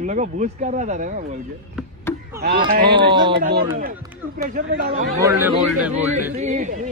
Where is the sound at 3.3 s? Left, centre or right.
Right.